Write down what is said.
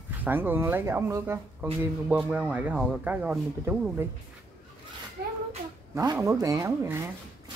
Sẵn con lấy cái ống nước á, con ghim con bơm ra ngoài cái hồ cá gon cho chú luôn đi. Nó ống nước nè, ống này nè.